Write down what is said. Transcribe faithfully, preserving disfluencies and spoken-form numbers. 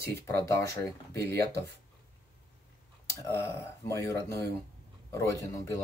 Продажи билетов э, в мою родную родину, Беларусь.